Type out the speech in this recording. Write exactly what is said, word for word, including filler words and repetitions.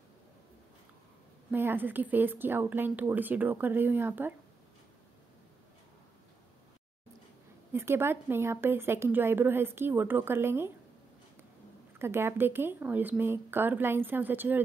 मैं यहाँ से इसकी फेस की आउटलाइन थोड़ी सी ड्रॉ कर रही हूँ यहाँ पर। इसके बाद मैं यहाँ पे सेकंड जो आईब्रो है इसकी वो ड्रॉ कर लेंगे। इसका गैप देखें और इसमें कर्व लाइन्स हैं उसे अच्छे से।